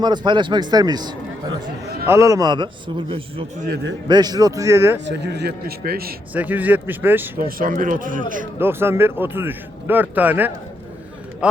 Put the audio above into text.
Numarası paylaşmak ister miyiz? Alalım abi. 0537 537 875 875 91 33. 91 33. 4 tane.